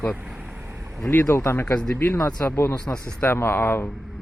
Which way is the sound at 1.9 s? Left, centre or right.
Left.